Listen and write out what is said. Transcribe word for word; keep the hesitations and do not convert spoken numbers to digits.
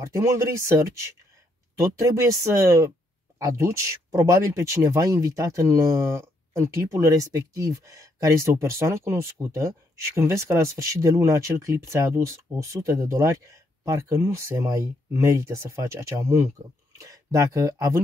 Foarte mult research, tot trebuie să aduci probabil pe cineva invitat în, în clipul respectiv, care este o persoană cunoscută, și când vezi că la sfârșit de lună acel clip ți-a adus o sută de dolari, parcă nu se mai merită să faci acea muncă. Dacă având